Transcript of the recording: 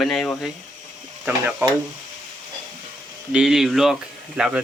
બનાવ્યો છે, તમને કહું, ડેલી વ્લોગ એટલે આપણે.